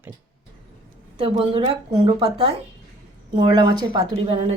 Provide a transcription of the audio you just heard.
তো বন্ধুরা, কুমড়ো পাতায় মোরলা মাছের পাতুরি বানানোর।